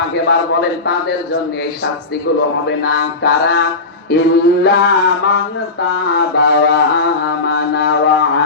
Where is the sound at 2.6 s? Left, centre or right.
Left.